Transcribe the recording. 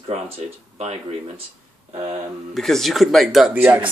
Granted by agreement. Because you could make that the